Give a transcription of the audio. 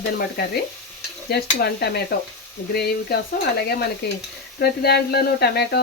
అనమాట curry. Just 1 tomato gravy కోసం. అలాగే మనకి ప్రతి దాంట్లోనూ టమాటో.